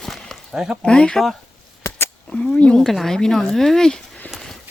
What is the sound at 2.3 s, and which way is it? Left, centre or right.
Speech, left.